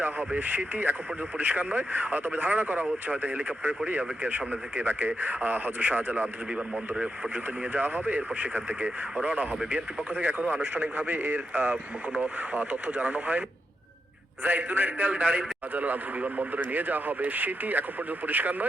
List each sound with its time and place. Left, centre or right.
0.3 s a man's voice: right
7.7 s a man's voice: right
9.2 s a man's voice: right
14.4 s a man's voice: right